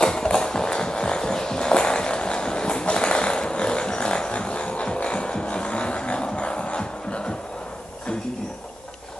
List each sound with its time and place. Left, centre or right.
0.0 s music: centre